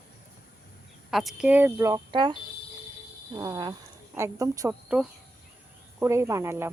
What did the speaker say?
আজকের ব্লগটা একদম ছোট্ট করেই বানালাম।